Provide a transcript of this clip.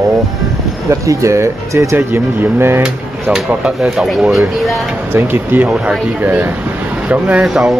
一啲嘢遮遮掩掩咧，就覺得咧就會整潔啲，好睇啲嘅。咁咧就。